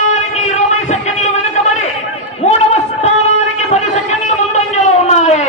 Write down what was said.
20 సెకండ్లు వెనుకబడి మూడవ స్థానానికి 10 సెకండ్లు ముందంజలో ఉన్నాయి.